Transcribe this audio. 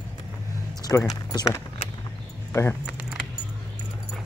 Let's go here. This way. Right here.